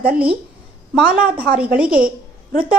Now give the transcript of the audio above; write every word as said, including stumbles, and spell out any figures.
ದಲ್ಲಿ ಮಾಲಾಧಾರಿಗಳಿಗೆ ವೃತ.